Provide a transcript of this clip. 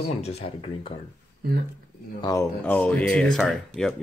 One just had a green card. No. Oh, yeah, sorry. Yep.